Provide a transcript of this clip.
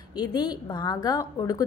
ఇది బాగా ఉడుకు.